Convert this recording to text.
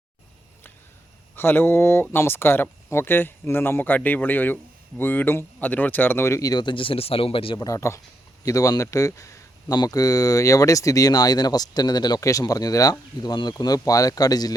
Hello, നമസ്കാരം. Okay, ഇന്ന് നമുക്ക് അടിപൊളി ഒരു വീടും അതിനോട് ചേർന്ന ഒരു 25 സെൻറ്റ് സ്ഥലവും പരിചയപ്പെടാം കേട്ടോ. ഇത് വന്നിട്ട് നമുക്ക് എവിടെ സ്ഥിതി ചെയ്യുന്ന ആദ്യം തന്നെ ഫസ്റ്റ് തന്നെ ഇതിന്റെ ലൊക്കേഷൻ പറഞ്ഞു തരാം. ഇത് വന്ന് നിൽക്കുന്നത് പാലക്കാട് ജില്ല.